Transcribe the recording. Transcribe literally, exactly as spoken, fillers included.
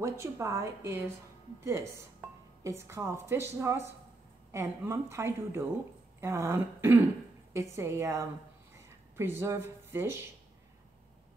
What you buy is this. It's called fish sauce and mắm Thái đu đủ. Um, it's a um, preserved fish.